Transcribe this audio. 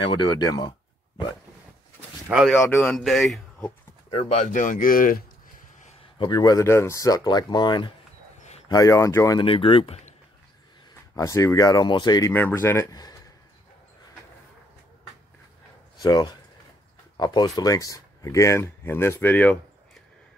And we'll do a demo. But how y'all doing today? Hope everybody's doing good. Hope your weather doesn't suck like mine. How y'all enjoying the new group? I see we got almost 80 members in it. So I'll post the links again in this video.